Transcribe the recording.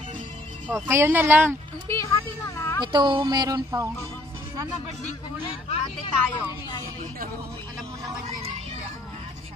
Oh, kayo na lang. Hindi, hati na lang. Ito, meron pa. Oh. Sana birthday ko ulit. Hati tayo. Alam mo naman yan eh. Hindi ako.